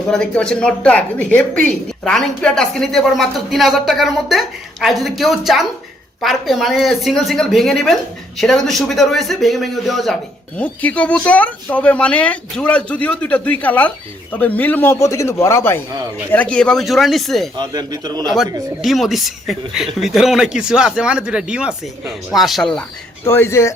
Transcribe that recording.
তোরা দেখতে পাচ্ছেন নটটা কিন্তু হেভি রানিং পেয়ারটা আজকে নিতে পারো মাত্র 3000 টাকার মধ্যে। আর যদি কেউ চান পার মানে সিঙ্গেল সিঙ্গেল ভেঙে নেবেন, সেটা কিন্তু সুবিধা রয়েছে, ভেঙে ভেঙে দেওয়া যাবে। মুখী কবুতর, তবে মানে জোড়া যদিও দুইটা দুই কালার, তবে মিল মহব্বতে কিন্তু ভরা ভাই। এরা কি এভাবে জোড়া নিচ্ছে? হ্যাঁ, দেন ভিতরে মনে আবার আছে কিছু। ডিমও দিচ্ছে, ভিতরে মনে হয় কিছু আছে, মানে দুইটা ডিম আছে মাশাল্লাহ। তো এই যে।